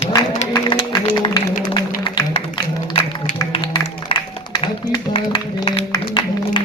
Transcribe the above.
Birthday to you. Happy birthday to you.